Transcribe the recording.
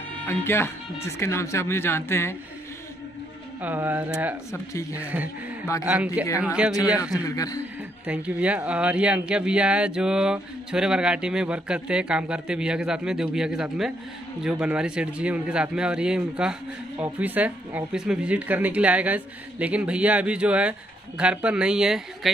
अंकिया, जिसके नाम से आप मुझे जानते हैं। और सब ठीक है, बाकी सब ठीक है। अंकिया भैया आपसे मिलकर। Thank you भैया। और ये अंकिया भैया है जो छोरे बरघाटी में वर्क करते हैं, काम करते हैं भैया के साथ में, देव भैया के साथ में, जो बनवारी सेठ जी है उनके साथ में। और ये उनका ऑफिस है, ऑफिस में विजिट करने के लिए आएगा इस। लेकिन भैया अभी जो है घर पर नहीं है, कहीं।